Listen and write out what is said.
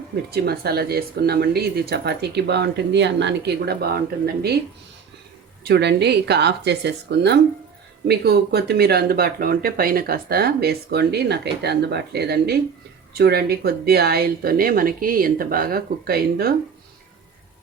మిర్చి మసాలా చేసుకున్నామండి. ఇది చపాతీకి బాగుంటుంది, అన్నానికి కూడా బాగుంటుందండి. చూడండి, ఇక ఆఫ్ చేసేసుకుందాం. మీకు కొత్తిమీర అందుబాటులో ఉంటే పైన కాస్త వేసుకోండి, నాకైతే అందుబాటులో లేదండి. చూడండి, కొద్ది ఆయిల్తోనే మనకి ఎంత బాగా కుక్ అయిందో.